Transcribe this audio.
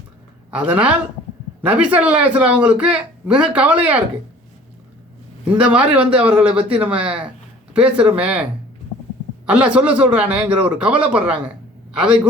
அதனால் நபி ஸல்லல்லாஹு அலைஹி வஸல்லம் அவங்களுக்கு மிக கவலையாக இருக்குது. இந்த மாதிரி வந்து அவர்களை பற்றி நம்ம பேசுகிறோமே, அல்லாஹ் சொல்ல சொல்கிறானேங்கிற ஒரு கவலைப்படுறாங்க. அதை.